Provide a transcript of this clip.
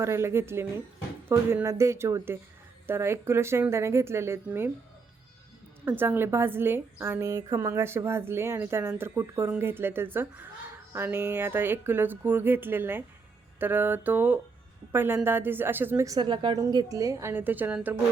करायला घेतले मी, फौजींना द्यायचे होते. तर 1 किलो शेंगदाणे घेतलेले आहेत मी, चांगले भाजले आणि खमंग असे भाजले आणि त्यानंतर कूट करून घेतले त्याचं. आणि आता 1 किलोच गूळ घेतलेला आहे. तर तो पहिल्यांदा आधीच असेच मिक्सरला काढून घेतले आणि त्याच्यानंतर गूळ.